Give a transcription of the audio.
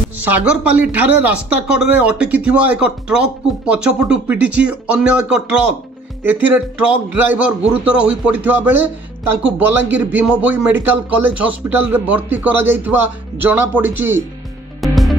ସାଗରପାଲିଠାରେ ରାସ୍ତା କଡ଼ରେ ଅଟକିଥିବା ଏକ ଟ୍ରକ୍କୁ ପଛପଟୁ ପିଟିଛି ଅନ୍ୟ ଏକ ଟ୍ରକ୍। ଏଥିରେ ଟ୍ରକ୍ ଡ୍ରାଇଭର ଗୁରୁତର ହୋଇପଡ଼ିଥିବା ବେଳେ ତାଙ୍କୁ ବଲାଙ୍ଗୀର ଭୀମଭୋଇ ମେଡିକାଲ କଲେଜ ହସ୍ପିଟାଲରେ ଭର୍ତ୍ତି କରାଯାଇଥିବା ଜଣାପଡ଼ିଛି।